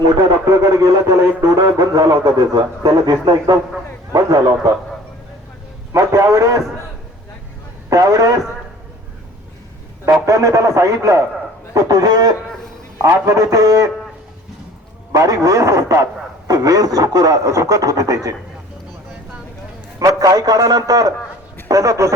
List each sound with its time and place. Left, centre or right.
0.4 s a man's voice: right
5.9 s a man's voice: right
7.9 s a man's voice: right
10.2 s speech: right
15.1 s speech: right
20.0 s speech: right